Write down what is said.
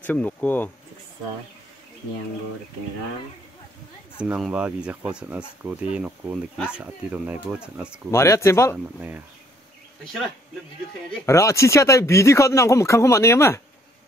Chim noko. Chiksa niangbo ripengrang. Na·simangba bijakko cha·na sikode noko nike sa·ate donaibo cha·na siko. Maria chembal. Man·aia. Ra·chi chatai video ka·de nangko mikkangko man·engama.